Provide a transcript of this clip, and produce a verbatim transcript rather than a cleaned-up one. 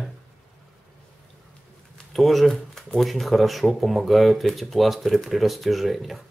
Тоже очень хорошо помогают эти пластыри при растяжениях.